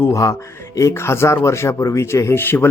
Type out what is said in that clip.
गुहा 1000 वर्षापूर्वीचे हे.